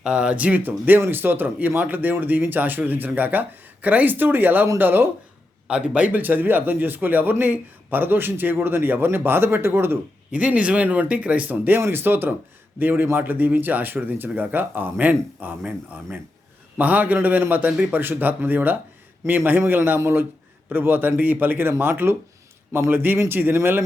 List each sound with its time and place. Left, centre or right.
0.0 s speech: centre; by 5.0 s right
5.6 s speech: centre; by 10.0 s right
10.3 s speech: right
16.7 s speech: right